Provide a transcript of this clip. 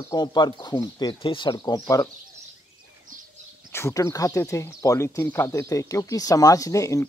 सड़कों पर घूमते थे, सड़कों पर छूटन खाते थे, पॉलीथीन खाते थे, क्योंकि समाज ने।